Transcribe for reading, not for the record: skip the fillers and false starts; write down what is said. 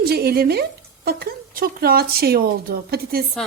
Elimi bakın çok rahat şey oldu. Patates.